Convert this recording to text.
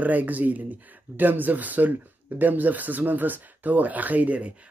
ግዜ ኢልኒ። ደም ዘፍስስ መንፈስ ተወቂዑ ከይደ ርአ።